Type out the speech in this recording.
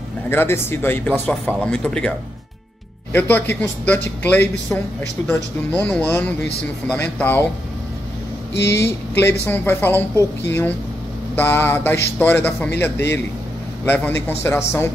Agradecido aí pela sua fala, muito obrigado. Eu estou aqui com o estudante Cleibson, estudante do nono ano do ensino fundamental, e Cleibson vai falar um pouquinho da história da família dele, levando em consideração